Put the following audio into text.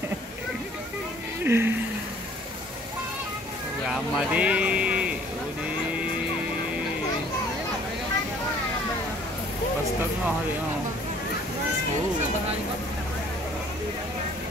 Ramai dik. Oh, dik. Setengah dik, oh.